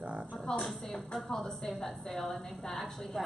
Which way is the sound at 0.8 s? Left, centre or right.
Centre.